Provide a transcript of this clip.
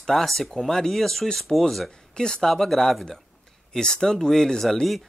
Acostar-se com Maria, sua esposa, que estava grávida. Estando eles ali,